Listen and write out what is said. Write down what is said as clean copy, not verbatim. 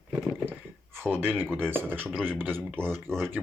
В холодильнику десь. Так що, друзі, буде огірки.